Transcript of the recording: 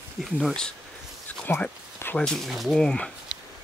Even though it's quite pleasantly warm.